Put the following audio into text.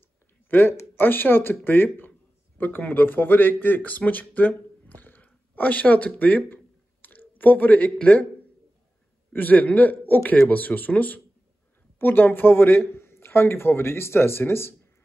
Ve aşağı tıklayıp bakın burada favori ekle kısmı çıktı. Aşağı tıklayıp favori ekle üzerinde OK'ye basıyorsunuz. Buradan favori, hangi favori isterseniz.